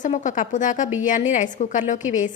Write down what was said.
ఒక కప్పు దాకా బియ్యాన్ని రైస్ కుక్కర్లోకి వేసి.